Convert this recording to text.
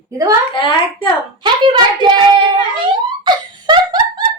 দিয়ে দেবো? একদম। Happy birthday.